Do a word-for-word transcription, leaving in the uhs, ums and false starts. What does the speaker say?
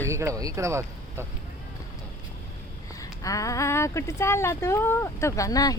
इकडे बघ, इकडे बघ. आ, कुठे चालला तू? तो का नाही.